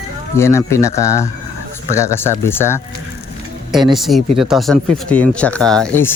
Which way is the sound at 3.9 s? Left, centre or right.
Centre.